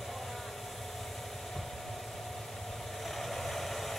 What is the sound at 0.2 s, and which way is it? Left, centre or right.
Vehicle, centre.